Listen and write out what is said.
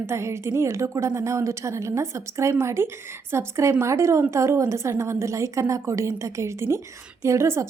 ಅಂತ ಹೇಳ್ತೀನಿ. ಎಲ್ಲರೂ ಕೂಡ ನನ್ನ ಒಂದು ಚಾನಲನ್ನು ಸಬ್ಸ್ಕ್ರೈಬ್ ಮಾಡಿ, ಸಬ್ಸ್ಕ್ರೈಬ್ ಮಾಡಿರೋವಂಥವ್ರು ಒಂದು ಸಣ್ಣ ಒಂದು ಲೈಕನ್ನು ಕೊಡಿ ಅಂತ ಕೇಳ್ತೀನಿ. ಎಲ್ಲರೂ.